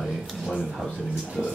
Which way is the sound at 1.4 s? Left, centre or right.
Centre.